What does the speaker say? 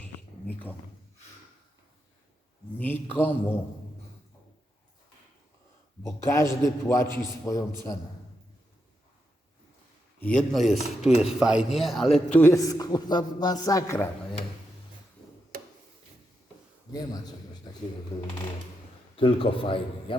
Nikomu. Nikomu. Bo każdy płaci swoją cenę. Jedno jest, tu jest fajnie, ale tu jest kurwa masakra. No nie? Nie ma czegoś takiego, żeby było tylko fajnie. Ja